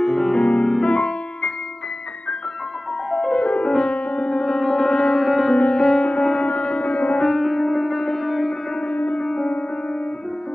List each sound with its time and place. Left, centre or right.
0.0 s music: centre
0.4 s music: left
3.1 s music: centre
3.3 s music: left
5.2 s music: centre
5.6 s music: left
7.2 s music: centre
9.2 s music: left